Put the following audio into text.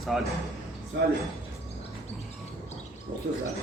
Salih. Salih. Doktor Salih.